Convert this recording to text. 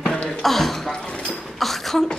Oh, I can't.